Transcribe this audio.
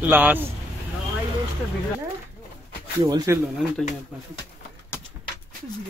लास। यो wholesale होला नि त यहाँ।